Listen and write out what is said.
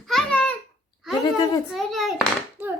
Hayır. Hayır. Evet. Hayır. Dur.